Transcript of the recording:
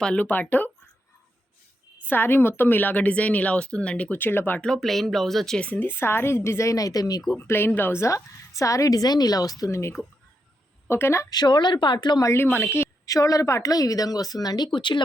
పళ్ళు పాటు. శారీ మొత్తం ఇలాగ డిజైన్ ఇలా వస్తుందండి. కుచ్చిళ్ళ పాటలో ప్లెయిన్ బ్లౌజ్ వచ్చేసింది. శారీ డిజైన్ అయితే మీకు ప్లెయిన్ బ్లౌజా, శారీ డిజైన్ ఇలా వస్తుంది మీకు. ఓకేనా? షోల్డర్ పార్ట్లో మళ్ళీ మనకి షోల్డర్ పార్ట్లో ఈ విధంగా వస్తుందండి. కుచ్చిళ్ళ.